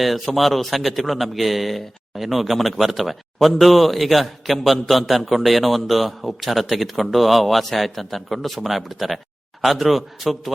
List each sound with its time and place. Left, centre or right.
0.0 s a man's voice: centre